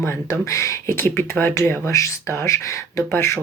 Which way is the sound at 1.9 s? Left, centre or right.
Left.